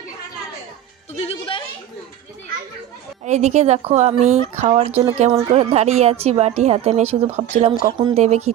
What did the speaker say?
আর এদিকে দেখো আমি খাওয়ার জন্য কেমন করে দাঁড়িয়ে আছি বাটি হাতে নিয়ে, শুধু ভাবছিলাম কখন দেবে।